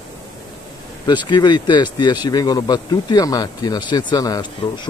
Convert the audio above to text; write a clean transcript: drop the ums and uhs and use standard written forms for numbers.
Per scrivere i testi essi vengono battuti a macchina, senza nastro, su.